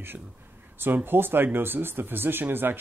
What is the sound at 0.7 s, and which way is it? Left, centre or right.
Speech, right.